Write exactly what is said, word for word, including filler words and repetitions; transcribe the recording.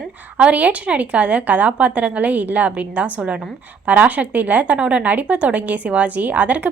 அவர் ஏற்று நடிக்காத கதாபாத்திரங்களே இல்லை அப்படின்னு தான் சொல்லணும். பராசக்தியில் தன்னோட நடிப்பை தொடங்கிய சிவாஜி அதற்கு.